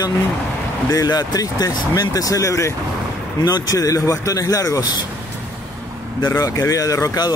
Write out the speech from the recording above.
De la tristemente célebre Noche de los Bastones Largos, que había derrocado.